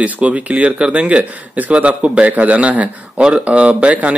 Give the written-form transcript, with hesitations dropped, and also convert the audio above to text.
इसको भी क्लियर कर देंगे। इसके बाद आपको बैक आ जाना है और बैक आने।